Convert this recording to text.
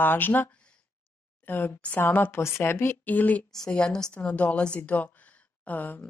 Važna sama po sebi ili se jednostavno dolazi do